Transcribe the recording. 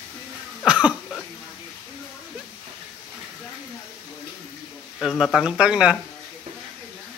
Tapos natangtang na.